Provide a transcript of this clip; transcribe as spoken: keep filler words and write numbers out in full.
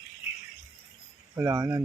Wala na.